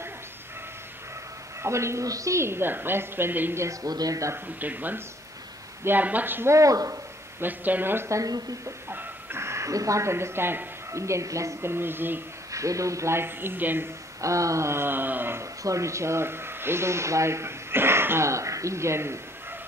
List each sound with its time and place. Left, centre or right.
1.6 s speech: right
2.0 s speech: right
2.4 s a woman's voice: right
3.8 s speech: right
4.6 s a woman's voice: right
6.5 s speech: right
7.3 s a woman's voice: right
8.1 s speech: right
8.6 s speech: right
10.9 s speech: right
11.7 s a woman's voice: right
12.5 s speech: right
14.2 s speech: right
15.6 s speech: right